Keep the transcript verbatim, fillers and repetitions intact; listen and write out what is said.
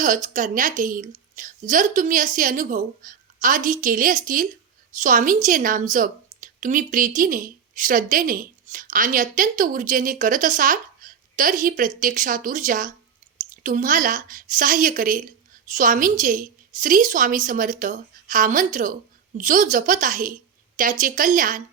सहज करण्यात येईल. जर तुम्ही असे अनुभव आधी केले असतील, स्वामींचे नामजप तुम्ही प्रीतीने, श्रद्धेने आणि अत्यंत ऊर्जेने करत असाल तर ही प्रत्यक्षात ऊर्जा तुम्हाला सहाय्य करेल. स्वामींचे श्री स्वामी समर्थ हा मंत्र जो जपत आहे त्याचे कल्याण.